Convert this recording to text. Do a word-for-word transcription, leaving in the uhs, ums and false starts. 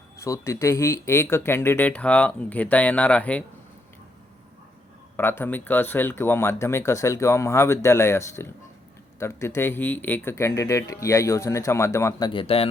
So तिथेही एक candidate हा घेता येणार आहे. प्राथमिक असेल किंवा माध्यमिक असेल किंवा महाविद्यालय असतील, तर तिथेही एक कॅन्डिडेट या योजनेच्या माध्यमातून घेता येणार.